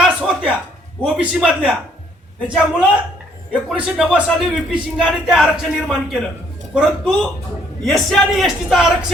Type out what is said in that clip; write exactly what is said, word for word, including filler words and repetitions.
होत्या ओबीसी मधल्या. त्याच्यामुळं एकोणीसशे नव्वद साली व्ही पी सिंगाने ते आरक्षण निर्माण केलं, परंतु एस सी आणि एस टीचं आरक्षण.